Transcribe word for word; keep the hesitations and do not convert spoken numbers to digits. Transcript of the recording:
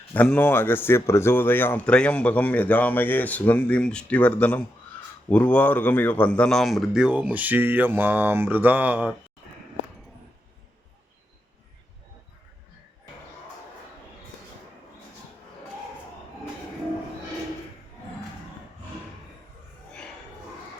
தன்னோ அகஸ்திய பிரச்சோதயாம். திரயம்பகம் யஜாமகே சுகந்திம் புஷ்டிவர்தனம் உர்வாருகமிவ பந்தனாம் மிருத்யோ முஷீய மாமிருதாத்.